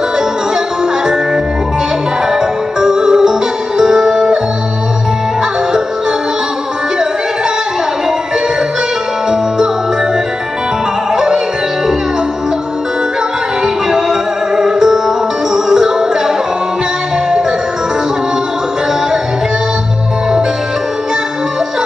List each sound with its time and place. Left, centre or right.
2.8 s music: centre
11.1 s music: centre
13.8 s music: centre